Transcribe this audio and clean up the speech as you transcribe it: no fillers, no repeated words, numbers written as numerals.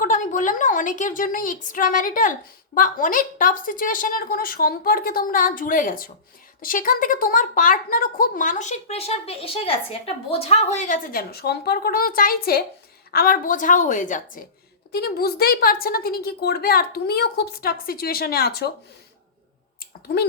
আমি বললাম না, অনেকের জন্যই এক্সট্রা ম্যারিটাল বা অনেক টাফ সিচুয়েশনের কোনো সম্পর্কে তোমরা জুড়ে গেছো। তো সেখান থেকে তোমার পার্টনারও খুব মানসিক প্রেশার এসে গেছে, একটা বোঝা হয়ে গেছে যেন, সম্পর্কটাও চাইছে আবার বোঝাও হয়ে যাচ্ছে। তিনি বুঝতেই পারছে না তিনি কি করবে, আর তুমিও খুব স্টাক সিচুয়েশনে আছো। তুমি।